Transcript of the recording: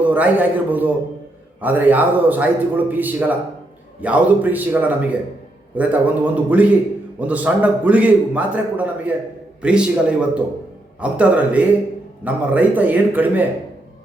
ರಾಗಿ ಆಗಿರ್ಬೋದು. ಆದರೆ ಯಾವುದೋ ಸಾಹಿತಿಗಳು ಫ್ರೀ ಸಿಗಲ್ಲ, ಯಾವುದು ಫ್ರೀ ಸಿಗಲ್ಲ ನಮಗೆ, ಗೊತ್ತಾಯ್ತಾ? ಒಂದು ಒಂದು ಗುಳಿಗೆ, ಒಂದು ಸಣ್ಣ ಗುಳಿಗೆ ಮಾತ್ರೆ ಕೂಡ ನಮಗೆ ಫ್ರೀ ಸಿಗಲ್ಲ ಇವತ್ತು. ಅಂಥದ್ರಲ್ಲಿ ನಮ್ಮ ರೈತ ಏನು ಕಡಿಮೆ?